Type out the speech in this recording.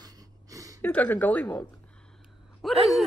You look like a gollywog. What is